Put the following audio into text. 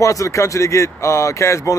Parts of the country, they get cash bonus.